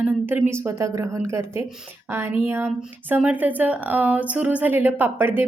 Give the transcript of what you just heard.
नंतर मी स्वतः ग्रहण करते. आणि समर्थाचं सुरू झालेलं पापड दे.